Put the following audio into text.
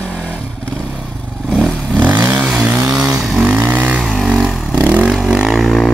(no speech)